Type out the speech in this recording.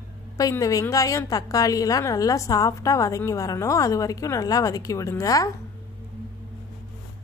இப்போ இந்த வெங்காயம் தக்காளியெல்லாம் நல்லா சாஃப்டாக வதங்கி வரணும். அது வரைக்கும் நல்லா வதக்கி விடுங்க.